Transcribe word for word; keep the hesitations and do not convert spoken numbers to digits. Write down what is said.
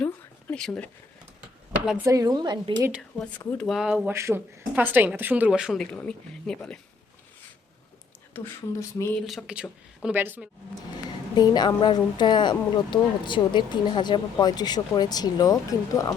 অনেক সুন্দর luxury room and bed was good. Wow, washroom, first time এত সুন্দর ওয়াশরুম দেখলাম আমি নেপালে। এত সুন্দর স্মেল, সব কিছু, কোনো ব্যাড স্মেল। দেন আমরা রুমটা মূলত হচ্ছে ওদের তিন হাজার বা পঁয়ত্রিশশো করে ছিল, কিন্তু।